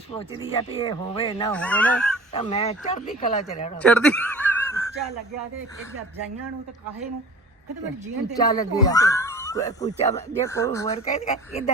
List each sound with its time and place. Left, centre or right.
0.1 s speech: centre
1.5 s speech: centre
2.3 s speech: centre
3.8 s a sound: centre
8.4 s speech: centre